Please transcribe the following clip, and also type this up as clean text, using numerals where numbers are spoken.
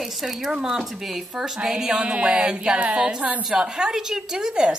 Okay, so you're a mom to be, first baby on the way, you've got a full-time job. How did you do this?